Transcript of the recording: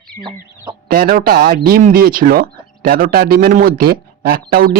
13টা ডিম দিয়েছিল। 13টা ডিমের মধ্যে একটাও।